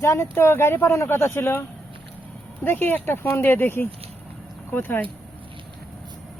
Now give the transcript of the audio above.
জানি তো গাড়ি পাঠানোর কথা ছিল, দেখি একটা ফোন দিয়ে দেখি কোথায়।